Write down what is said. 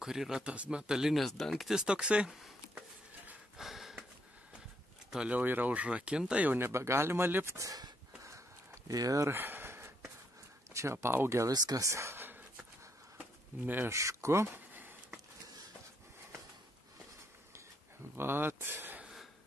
Kur yra tas metalinis dangtis toksai. Toliau yra užrakinta, jau nebegalima lipt. Ir čia apaugę viskas mišku. Vat.